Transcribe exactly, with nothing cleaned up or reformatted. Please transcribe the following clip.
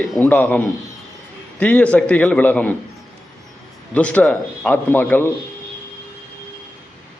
உண்டாகும். தீய சக்திகள் விலகும். துஷ்ட ஆத்மாக்கள்.